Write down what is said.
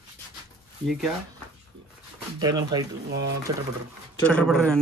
ये क्या? Dragon fight चटर पटर। चटर पटर।